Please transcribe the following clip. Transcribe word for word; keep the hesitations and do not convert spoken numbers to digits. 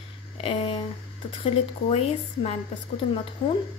آه تتخلط كويس مع البسكوت المطحون.